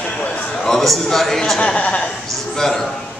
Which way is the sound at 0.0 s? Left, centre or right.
Centre.